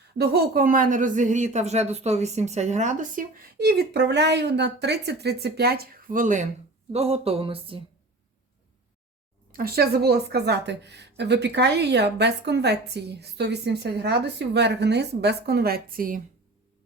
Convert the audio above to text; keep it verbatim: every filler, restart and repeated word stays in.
Духовка у мене розігріта вже до ста вісімдесяти градусів і відправляю на тридцять-тридцять п'ять хвилин до готовності. А ще забула сказати, випікаю я без конвекції, сто вісімдесят градусів вверх-вниз без конвекції.